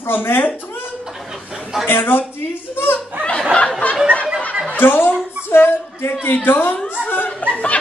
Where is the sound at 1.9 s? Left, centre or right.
Left.